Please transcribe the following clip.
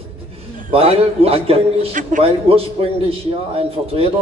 Weil ursprünglich hier ein Vertreter